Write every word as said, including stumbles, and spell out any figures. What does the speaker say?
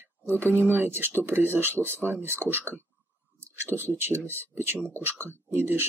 Вы понимаете, что произошло с вами, с кошкой? Что случилось? Почему кошка не дышит?